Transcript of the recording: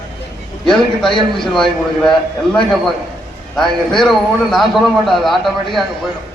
எதுக்கு தையல் மிஷின் வாங்கி கொடுக்குற, எல்லாம் கேட்பாங்க. நான் இங்க செய்யற ஒவ்வொன்று நான் சொல்ல மாட்டேன், அது ஆட்டோமேட்டிக்கா அங்க போயிடும்.